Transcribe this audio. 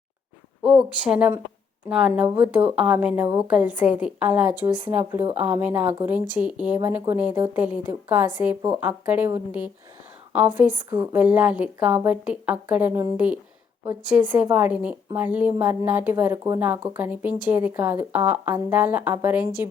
ఓ క్షణం నా నవ్వుతో ఆమె నవ్వు కలిసేది. అలా చూసినప్పుడు ఆమె నా గురించి ఏమనుకునేదో తెలీదు. కాసేపు అక్కడే ఉండి ఆఫీస్కు వెళ్ళాలి కాబట్టి అక్కడ నుండి వచ్చేసేవాడిని. మళ్ళీ మర్నాటి వరకు నాకు కనిపించేది కాదు ఆ అందాల అపరంజి.